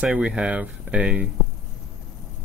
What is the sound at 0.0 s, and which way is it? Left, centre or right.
Speech, centre.